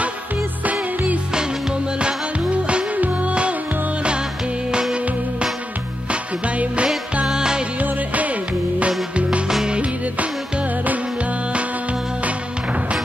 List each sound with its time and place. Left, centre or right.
0.7 s music: right
2.0 s music: right
3.0 s music: right
6.4 s music: right
7.2 s music: centre
7.8 s music: right